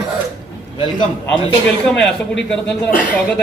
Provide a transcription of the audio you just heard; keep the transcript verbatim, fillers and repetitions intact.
Welcome. आमचं welcome आहे. असं कोणी करत असेल तर आमचं स्वागत.